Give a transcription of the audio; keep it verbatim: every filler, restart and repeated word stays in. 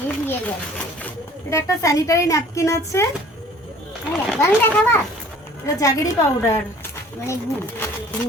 এটা একটা sanitary napkin আছে। আমি দেখাবা। এটা জাগেরি পাউডার। মানে গুড়।